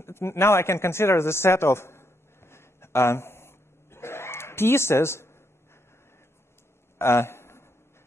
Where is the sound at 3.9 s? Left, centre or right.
Left.